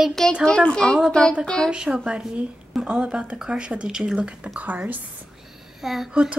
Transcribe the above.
Tell them all about the car show, buddy. All about the car show. Did you look at the cars? Yeah. Who